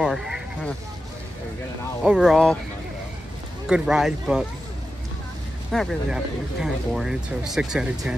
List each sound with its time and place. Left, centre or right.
0.0 s a sound: centre
2.0 s speech: centre
3.6 s speech: centre
5.7 s speech: centre